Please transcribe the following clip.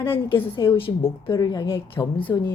하나님께서 세우신 목표를 향해 겸손히.